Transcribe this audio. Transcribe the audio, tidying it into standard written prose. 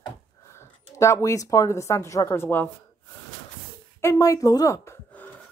That Wii's part of the Santa Tracker as well. It might load up.